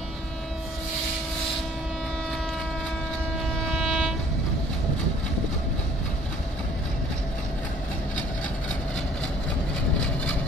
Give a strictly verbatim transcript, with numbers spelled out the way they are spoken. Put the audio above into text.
(no speech)